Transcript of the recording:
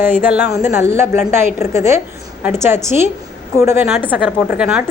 இதெல்லாம் வந்து நல்லா பிளெண்ட் ஆகிட்டு இருக்குது. அடித்தாச்சு. கூடவே நாட்டு சக்கரை போட்டிருக்கேன். நாட்டு